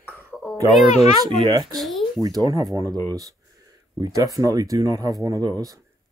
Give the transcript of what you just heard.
Gyarados EX. We don't have one of those. We definitely do not have one of those.